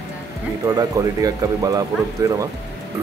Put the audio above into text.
මීට වඩා ක්වොලිටි එකක් අපි බලාපොරොත්තු වෙනවා.